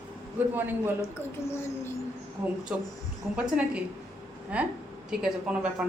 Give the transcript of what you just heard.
Good morning বলো। Good morning. ঘুম, চোখ ঘুম পাচ্ছে নাকি? হ্যাঁ, ঠিক আছে, কোনো ব্যাপার।